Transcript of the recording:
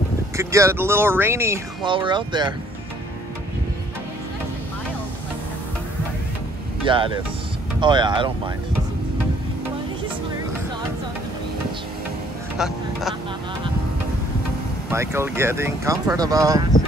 Could get a little rainy while we're out there. It's nice and mild, like temperature-wise. Yeah, it is. Oh yeah, I don't mind. He's wearing socks on the beach. Michael getting comfortable.